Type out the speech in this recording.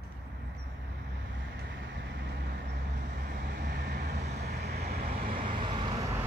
(no speech)